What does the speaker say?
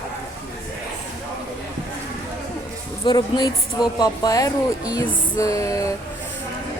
Виробництво паперу із.